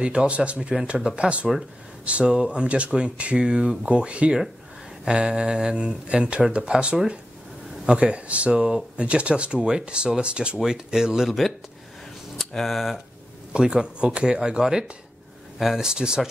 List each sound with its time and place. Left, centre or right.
0.0 s speech: centre
13.5 s speech: centre